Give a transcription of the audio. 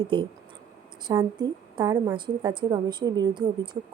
শান্তি তার মাসির কাছে রমেশের বিরুদ্ধে অভিযোগ।